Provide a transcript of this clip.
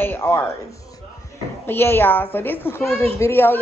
Arts. But yeah, y'all, so this concludes this video.